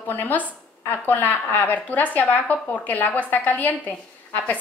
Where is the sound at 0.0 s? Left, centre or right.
Left.